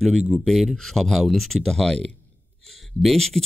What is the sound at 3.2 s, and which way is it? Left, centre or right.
Speech, centre.